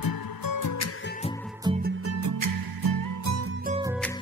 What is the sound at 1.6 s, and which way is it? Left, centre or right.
Music, centre.